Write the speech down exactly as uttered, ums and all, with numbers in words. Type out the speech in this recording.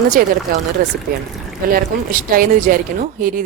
ചെയ്തെടുക്കാവുന്ന ഒരു റെസിപ്പിയാണ്. എല്ലാവർക്കും ഇഷ്ടമായി എന്ന് വിചാരിക്കുന്നു. ഈ രീതി.